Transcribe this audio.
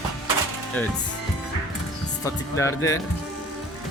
Evet. Statiklerde.